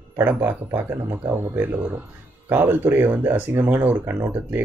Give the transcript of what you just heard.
படம் பார்க்க பார்க்க நமக்கு அவங்க பேரில் வரும். காவல்துறையை வந்து அசிங்கமான ஒரு கண்ணோட்டத்திலே.